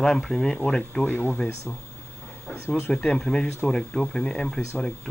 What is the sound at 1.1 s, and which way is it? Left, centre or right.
Speech, left.